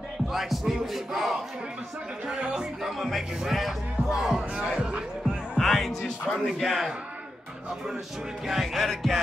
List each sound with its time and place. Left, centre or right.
0.3 s speech: centre
2.2 s speech: centre
3.0 s speech: centre
5.6 s music: centre
6.4 s speech: centre
8.5 s speech: centre